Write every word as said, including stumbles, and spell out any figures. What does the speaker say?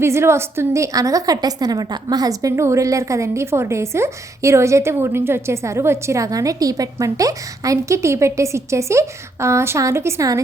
Whistle వస్తుంది అనగా కట్టేస్తాను అనమాట. మా హస్బెండ్ ఊరు వెళ్ళారు కదండి ఫోర్ డేస్, ఈ రోజైతే ఊరు నుంచి వచ్చేసారు. వచ్చి రాగానే టీ పెట్టమంటే ఆయనకి టీ పెట్టేసి ఇచ్చేసి, షానుకి స్నానం.